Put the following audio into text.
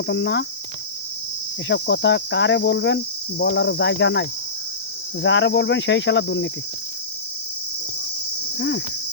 মতন না। এসব কথা কারে বলবেন, বলার জায়গা নাই। যারে বলবেন সেই শালা দুর্নীতি। হ্যাঁ।